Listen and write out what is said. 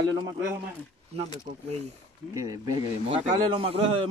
Lo más grueso, maje. No, hombre, cuello. Que de verga de monte. Sacale lo más grueso de